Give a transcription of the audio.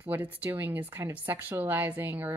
What it's doing is kind of sexualizing or